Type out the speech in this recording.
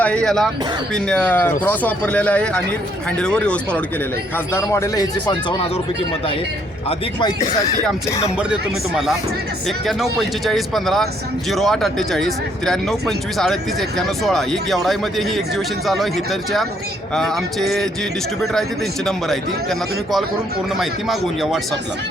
आहे. याला pin cross वापरलेला आहे आणि हँडलवर रिव्हर्स फॉरवर्ड केलेलं आहे. खासदार मॉडेल आहे. ह्याची 55,000 रुपये किंमत आहे. अधिक माहितीसाठी आमचे एक नंबर देतो मी तुम्हाला, 9145150848, 9325389116. ही गेवराईमध्ये ही एक्झिबिशन चालू आहे. हितरच्या आमचे जी डिस्ट्रीब्युटर आहे ते त्यांचे नंबर आहे ती, त्यांना तुम्ही कॉल करून पूर्ण माहिती मागवून घ्या व्हॉट्सअपला.